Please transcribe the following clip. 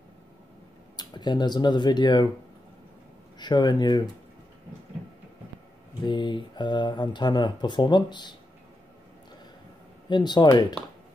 Again, there's another video showing you the antenna performance. Inside,